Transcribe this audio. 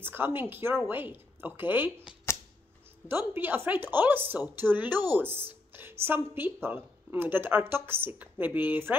It's coming your way, okay? Don't be afraid also to lose some people that are toxic, maybe